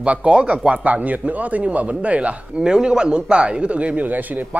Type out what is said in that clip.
Và có cả quạt tản nhiệt nữa. Thế nhưng mà vấn đề là nếu như các bạn muốn tải những cái tựa game như là Genshin Impact.